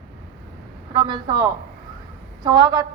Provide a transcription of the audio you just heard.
그러면서 저와 같은